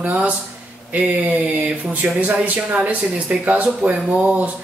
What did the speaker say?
Unas funciones adicionales. En este caso podemos